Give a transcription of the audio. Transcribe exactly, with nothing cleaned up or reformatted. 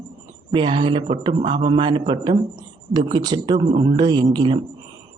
വ്യാകുലപ്പെട്ടും അപമാനപ്പെട്ടും ദുഃഖിച്ചിട്ടും ഉണ്ട് എങ്കിലും.